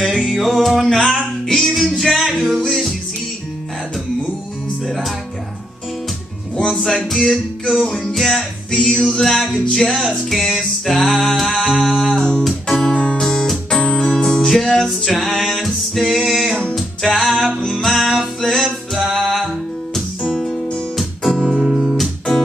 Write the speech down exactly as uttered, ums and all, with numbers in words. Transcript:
Ready or not, even Jagger wishes he had the moves that I got. Once I get going, yeah, it feels like I just can't stop. Just trying to stay on top of my flip-flops.